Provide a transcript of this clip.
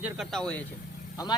કરતા હોઈએ છીએ. અમારી.